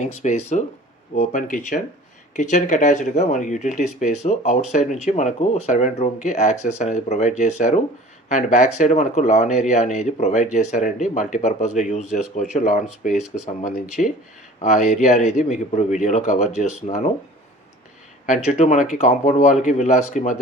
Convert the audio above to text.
Space, open kitchen, కిచెన్కి అటాచ్డ్గా మనకి utility space, out side నుంచి మనకు సర్వెంట్ రూమ్కి యాక్సెస్ అనేది ప్రొవైడ్ చేశారు. And back side మనకు లాన్ ఏరియా అనేది ప్రొవైడ్ చేశారండి. మల్టీపర్పస్గా యూజ్ చేసుకోవచ్చు లాన్ స్పేస్కి సంబంధించి. ఆ ఏరియా అనేది మీకు ఇప్పుడు వీడియోలో కవర్ చేస్తున్నాను. అండ్ చుట్టూ మనకి కాంపౌండ్ వాల్కి విల్లాస్కి మధ్య.